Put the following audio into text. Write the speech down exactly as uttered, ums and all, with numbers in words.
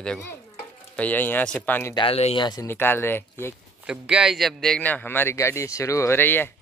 देखो भैया यहाँ से पानी डाल रहे हैं, यहाँ से निकाल रहे हैं ये। तो गाइस अब देखना हमारी गाड़ी शुरू हो रही है।